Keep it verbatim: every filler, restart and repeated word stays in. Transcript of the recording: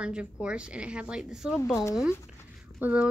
Orange, of course, and it had like this little bone with a little